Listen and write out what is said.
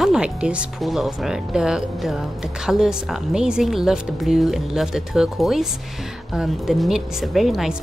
I like this pullover. The colors are amazing. Love the blue and love the turquoise. The knit is a very nice.